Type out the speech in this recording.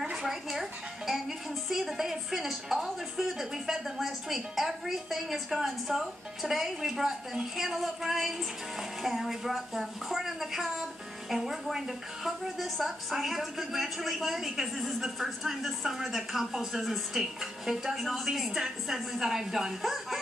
Right here, and you can see that they have finished all their food that we fed them last week. Everything is gone. So today we brought them cantaloupe rinds, and we brought them corn on the cob, and we're going to cover this up so I have to congratulate you because this is the first time this summer that compost doesn't stink. It doesn't In all these segments that I've done.